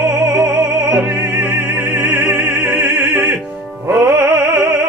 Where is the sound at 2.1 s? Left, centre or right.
Centre.